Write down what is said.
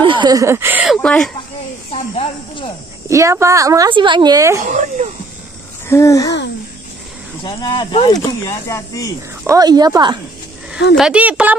Mas. Pakai sandal itu loh. Iya Pak, makasih Pak nggih. Di sana ada anjing ya, hati-hati. Oh iya Pak. Berarti pelan.